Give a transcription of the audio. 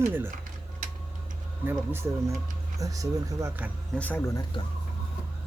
เลยเหรอ ไหนบอกมิสเตอร์โดนัทเออเซเว่นค่อยว่ากันงั้นสร้างโดนัทก่อน